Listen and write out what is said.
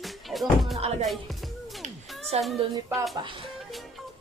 Ito ang mga nakalagay. Sando ni Papa.